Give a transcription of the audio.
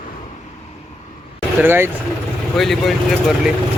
तर गाईज, पहिली पहिली ट्रिप भरली.